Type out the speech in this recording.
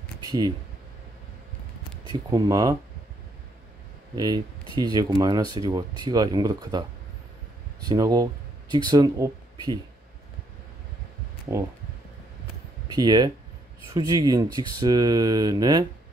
P T, A T 제곱 마이너스 1이고 T가 0보다 크다. 지나고 직선 OP P의 수직인 직선의.